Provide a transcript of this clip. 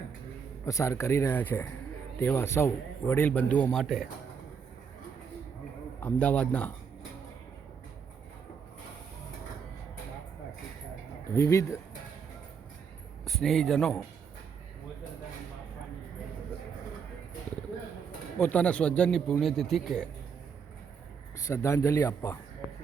પસાર કરી રહ્યા છે તેવા સૌ વડીલ બંધુઓ માટે અમદાવાદના વિવિધ સ્નેહીજનો પોતાના સ્વજનની પુણ્યતિથિ કે શ્રદ્ધાંજલિ આપવા.